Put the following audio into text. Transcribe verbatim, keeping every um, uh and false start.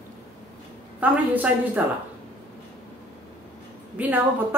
Tamni hin Chinese dala. Bini abo bo.